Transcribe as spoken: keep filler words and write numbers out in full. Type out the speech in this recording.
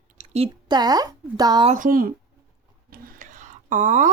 இத்த தாகும். ஆ.